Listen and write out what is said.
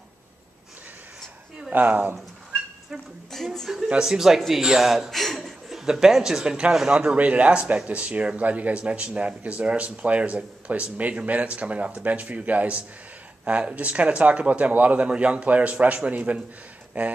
Now it seems like the bench has been kind of an underrated aspect this year. I'm glad you guys mentioned that because there are some players that play some major minutes coming off the bench for you guys. Just kind of talk about them. A lot of them are young players, freshmen even.